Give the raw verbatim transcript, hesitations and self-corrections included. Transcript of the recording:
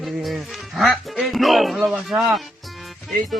হ্যাঁ, এই তো ভালোবাসা, এই তো।